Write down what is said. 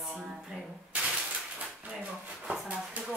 Sì, prego. Prego. Sono altre cose.